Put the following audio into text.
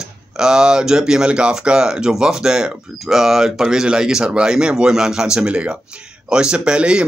जो है PML काफ का जो वफ्द है परवेज़ इलाही की सरबराही में, वो इमरान खान से मिलेगा। और इससे पहले ही।